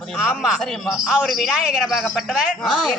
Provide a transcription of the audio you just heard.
ஆமா. சரிம்மா. அவர் விநாயகரமாகப்பட்டவர்.